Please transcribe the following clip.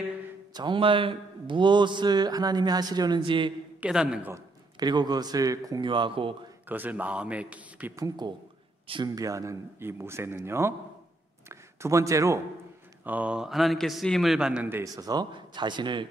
정말 무엇을 하나님이 하시려는지 깨닫는 것, 그리고 그것을 공유하고 그것을 마음에 깊이 품고 준비하는 이 모세는요, 두 번째로 하나님께 쓰임을 받는 데 있어서 자신을